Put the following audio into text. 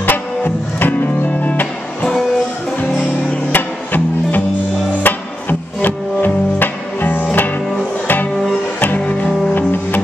(no speech)